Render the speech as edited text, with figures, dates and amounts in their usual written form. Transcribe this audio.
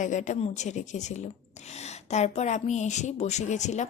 জায়গাটা মুছে রেখেছিল। তারপর আমি এসেই বসে গেছিলাম।